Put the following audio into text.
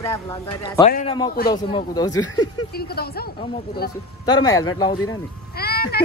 होइन, म कुदाउँछु, म कुदाउँछु। तिमी कुदाउँछौ? अँ, म कुदाउँछु, तर म हेलमेट लाउँदिनँ नि।